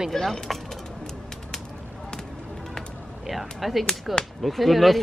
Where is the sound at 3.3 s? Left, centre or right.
Centre.